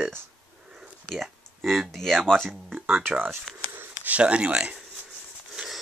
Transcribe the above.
Yeah. And yeah, I'm watching Entourage. So anyway.